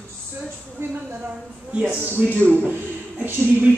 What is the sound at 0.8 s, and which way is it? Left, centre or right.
Speech, right.